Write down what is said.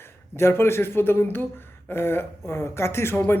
যার ফলে শেষ পর্যন্ত কিন্তু কাঁথি সমবায়।